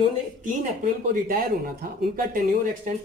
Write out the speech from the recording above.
उन्होंने 3 अप्रैल को रिटायर होना था, उनका टेन्योर एक्सटेंड।